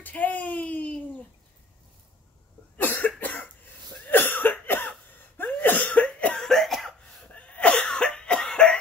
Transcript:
Tang.